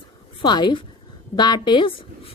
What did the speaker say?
5, that is